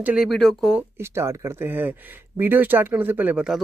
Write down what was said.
चलिए वीडियो को स्टार्ट करते हैं। वीडियो स्टार्ट करने से पहले बता दूं।